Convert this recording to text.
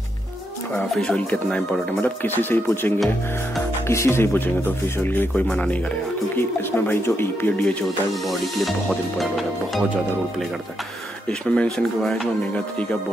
Fish oil कितना important है। मतलब किसी से ही पूछेंगे तो फिश ऑयल के लिए कोई मना नहीं करेगा, क्योंकि इसमें भाई जो EPA DHA होता है वो बॉडी के लिए बहुत इंपॉर्टेंट होता है, बहुत ज़्यादा रोल प्ले करता है। इसमें मेंशन किया है जो ओमेगा 3 का।